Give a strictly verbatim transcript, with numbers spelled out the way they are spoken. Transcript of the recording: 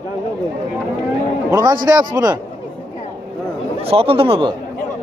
Buni qancha deyapsiz buni? Sotildimi bu?